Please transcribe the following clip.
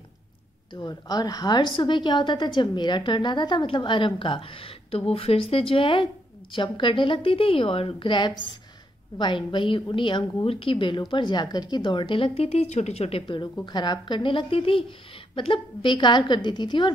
तो और हर सुबह क्या होता था, जब मेरा टर्न आता था, मतलब अरम का, तो वो फिर से जो है जंप करने लगती थी और ग्रेप्स वाइन, वही उन्हीं अंगूर की बेलों पर जाकर के दौड़ने लगती थी, छोटे छोटे पेड़ों को ख़राब करने लगती थी, मतलब बेकार कर देती थी और।